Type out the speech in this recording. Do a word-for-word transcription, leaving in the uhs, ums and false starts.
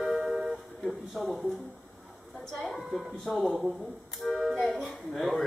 Heb je op je solo geoefend? Wat zei je? Heb je op je solo geoefend? Nee. Nee.